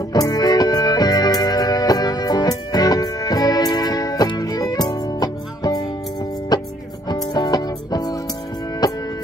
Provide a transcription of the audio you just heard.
(no speech)